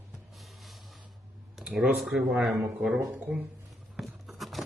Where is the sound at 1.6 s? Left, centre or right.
Centre.